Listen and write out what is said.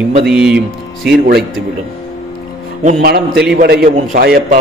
நிம்மதியையும் சீர்குலைத்துவிடும். உன் மனம் தெளிவடைய உன் சாயப்பா.